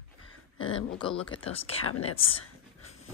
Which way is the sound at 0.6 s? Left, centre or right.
Left.